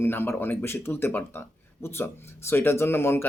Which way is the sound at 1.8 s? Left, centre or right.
Left.